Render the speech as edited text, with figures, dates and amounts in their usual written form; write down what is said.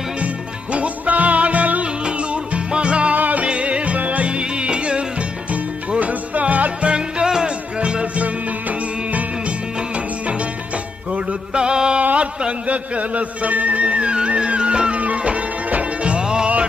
கூத்தாநல்லூர் மகாதேவ ஐயர் கொடுத்தார் தங்க கலசம், கொடுத்தார் தங்க கலசம்.